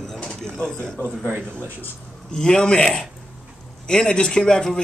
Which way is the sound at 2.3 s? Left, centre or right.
Left.